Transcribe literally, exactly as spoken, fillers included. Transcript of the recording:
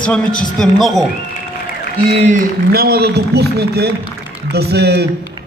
Харесва ми, че сте много и няма да допуснете да се